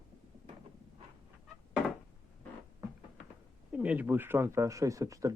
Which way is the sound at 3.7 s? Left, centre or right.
Centre.